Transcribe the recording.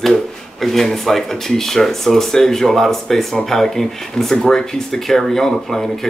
Zip. Again, it's like a t-shirt, so it saves you a lot of space on packing, and it's a great piece to carry on a plane in case.